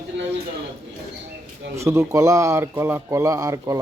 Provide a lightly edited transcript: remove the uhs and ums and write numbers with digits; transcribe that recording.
শুধু কলা আর কলা, কলা আর কলা।